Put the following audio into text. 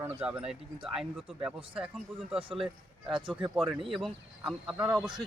যাবে না। এটি কিন্তু আইনগত ব্যবস্থা এখন পর্যন্ত আসলে চোখে পড়েনি এবং আপনারা অবশ্যই।